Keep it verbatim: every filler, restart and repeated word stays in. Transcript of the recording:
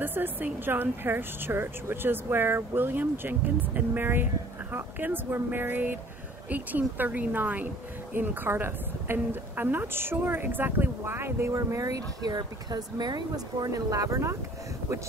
This is Saint John Parish Church, which is where William Jenkins and Mary Hopkins were married eighteen thirty-nine in Cardiff. And I'm not sure exactly why they were married here, because Mary was born in Lavernock, which